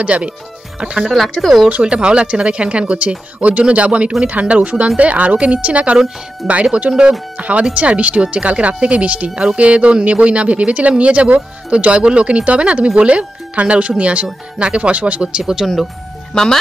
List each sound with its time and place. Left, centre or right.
0.0 s speech: right
1.0 s speech: centre
1.7 s speech: right
6.9 s speech: centre
7.3 s speech: right
15.6 s speech: centre
16.3 s speech: centre